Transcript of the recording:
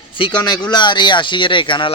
চিকন এগুলা আর এই আসি এর এখানে।